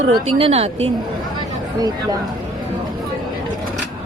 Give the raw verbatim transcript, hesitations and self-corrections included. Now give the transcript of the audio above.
Tingnan natin. Wait lang.